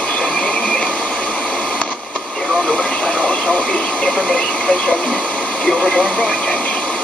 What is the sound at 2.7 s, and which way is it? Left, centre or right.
Speech, left.